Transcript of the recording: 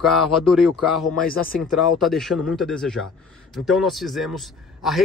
Carro, adorei o carro, mas a central tá deixando muito a desejar. Então nós fizemos a